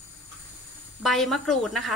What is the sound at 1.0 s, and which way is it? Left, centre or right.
Speech, centre.